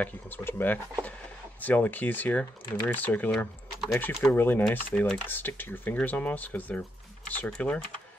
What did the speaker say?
You can switch them back. See all the keys here. They're very circular. They actually feel really nice. They like stick to your fingers almost because they're circular.